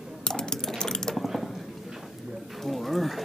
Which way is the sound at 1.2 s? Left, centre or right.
Centre.